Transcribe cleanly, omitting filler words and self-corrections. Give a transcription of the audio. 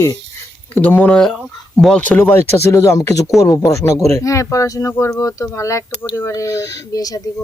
কিন্তু মনে বল ছিল বা ইচ্ছা ছিল যে আমি কিছু করবো পড়াশোনা করে। হ্যাঁ, পড়াশোনা করবো তো ভালো একটা পরিবারে বিয়ে শাদী।